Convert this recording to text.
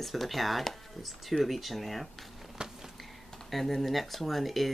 Is for the pad. There's two of each in there. And then the next one